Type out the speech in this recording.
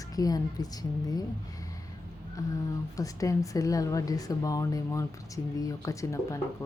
అనిపించింది. First time cell అలవాటు చేస్తే బాగుండేమో అనిపించింది ఈ ఒక్క చిన్న పని.